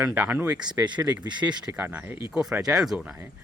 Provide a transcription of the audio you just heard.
कारण डहाणू एक स्पेशल, एक विशेष ठिकाण आहे, इको फ्रॅजाईल झोन आहे.